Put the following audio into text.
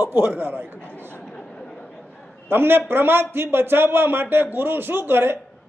બપોરના રાખ્યા. તમને પ્રમાદથી બચાવવા માટે ગુરુ શું કરે?